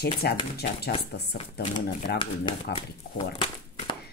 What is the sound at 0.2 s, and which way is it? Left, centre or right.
Speech, left.